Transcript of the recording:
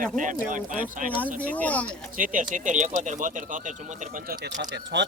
63, 65, 60, 68, 70, 70, 70, 71, 72, 73, 74, 75, 76, 76.